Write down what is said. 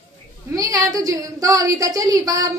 मैं तो दौड़ी तो चली, पर।